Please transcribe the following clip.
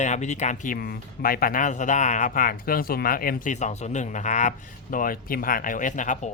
นะครับวิธีการพิมพ์ใบปะหน้า Lazada นะครับผ่านเครื่อง Sunmark M4201 นะครับ โดยพิมพ์ผ่าน iOS นะครับผม